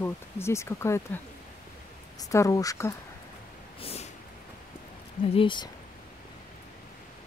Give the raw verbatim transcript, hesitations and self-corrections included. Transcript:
Вот здесь какая-то сторожка. Надеюсь,